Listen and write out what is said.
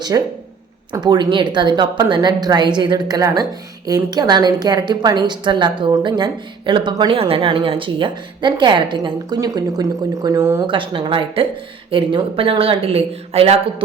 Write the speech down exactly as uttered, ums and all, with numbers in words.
പുഴുങ്ങിയെടുത്ത് അതിന്റെ ഒപ്പം തന്നെ ഡ്രൈ ചെയ്തെടുക്കലാണ് എനിക്കതാണ്. എനിക്ക് ഇരട്ടി പണി ഇഷ്ടമല്ലാത്തതുകൊണ്ട് ഞാൻ എളുപ്പപ്പണി അങ്ങനെയാണ് ഞാൻ ചെയ്യുക. Then carrot ഞാൻ കുഞ്ഞു കുഞ്ഞു കുഞ്ഞു കുഞ്ഞു കുഞ്ഞു കഷ്ണങ്ങളായിട്ട് എരിഞ്ഞു. ഇപ്പം ഞങ്ങൾ കണ്ടില്ലേ, അതിലാ കുത്തു.